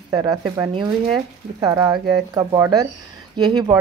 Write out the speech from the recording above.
तरह से बनी हुई है। ये सारा आ गया इसका बॉर्डर, यही बॉर्डर।